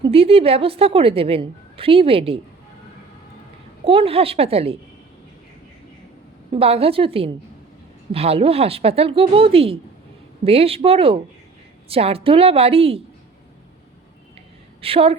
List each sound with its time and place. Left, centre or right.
0.0 s speech: right
3.8 s speech: right
6.5 s speech: right
14.8 s a woman's voice: right